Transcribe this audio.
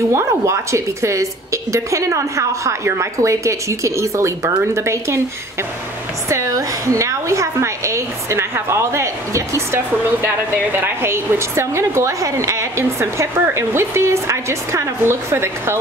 You want to watch it because depending on how hot your microwave gets, you can easily burn the bacon. So now we have my eggs, and I have all that yucky stuff removed out of there that I hate, so I'm going to go ahead and add in some pepper, and with this I just kind of look for the color.